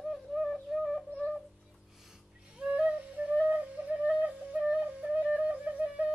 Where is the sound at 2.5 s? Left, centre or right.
Right.